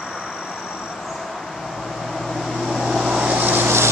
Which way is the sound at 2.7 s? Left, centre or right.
Centre.